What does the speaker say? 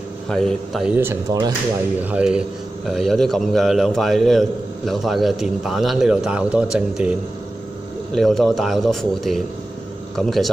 係第二啲情況咧，例如係有啲咁嘅兩塊呢度兩塊嘅電板啦，呢度帶好多正電，呢度都帶好多負電。咁其實。